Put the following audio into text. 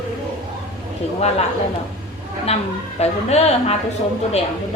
ถึงวาระแล้วเนาะ นำไปพุ่นเด้อ หาตัวส้มตัวแดงพุ่นเ